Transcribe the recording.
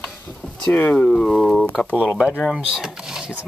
To a couple little bedrooms. Let's get some